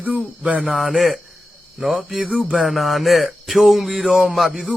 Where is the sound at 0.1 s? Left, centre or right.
Right.